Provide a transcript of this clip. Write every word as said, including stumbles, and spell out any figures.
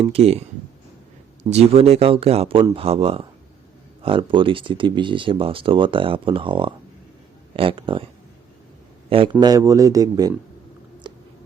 কি, জীবনে কাউকে আপন ভাবা আর পরিস্থিতি বিশেষে বাস্তবতায় আপন হওয়া এক নয়। এক নয় বলেই দেখবেন।